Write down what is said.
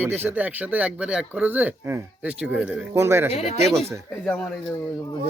এটার সাথে একসাথে একবারে এক খরচে রেজিস্ট্রি করে দেবে। কোন বাইরে সেটা কে বলছে? এই যে আমার এই যে।